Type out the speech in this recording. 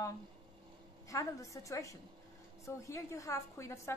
handle the situation. So here you have Queen of